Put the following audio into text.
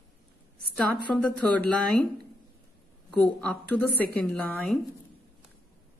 Start from the third line, go up to the second line.